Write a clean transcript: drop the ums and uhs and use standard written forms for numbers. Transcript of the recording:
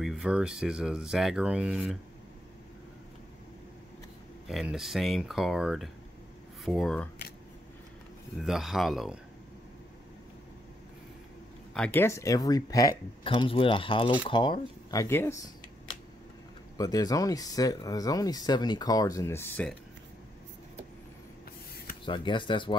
Reverse is a Zagoon. And the same card for the holo. I guess every pack comes with a holo card, I guess. But there's only 70 cards in this set. So I guess that's why